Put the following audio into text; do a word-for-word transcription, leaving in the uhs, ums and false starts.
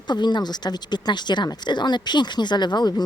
Powinnam zostawić piętnaście ramek. Wtedy one pięknie zalewałyby.